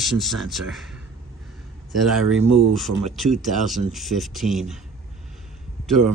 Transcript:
Sensor that I removed from a 2015 Dura.